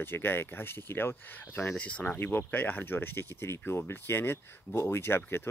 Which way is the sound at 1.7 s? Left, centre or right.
Left.